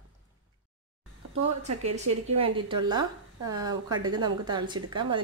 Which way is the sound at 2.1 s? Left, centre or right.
Right.